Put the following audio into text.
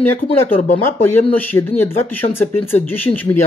Akumulator, bo ma pojemność jedynie 2510